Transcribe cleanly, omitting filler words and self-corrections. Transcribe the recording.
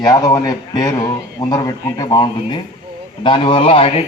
యాదవ్ అనే పేరు ముందర పెట్టుకుంటే బాగుంటుంది. దానివల్ల.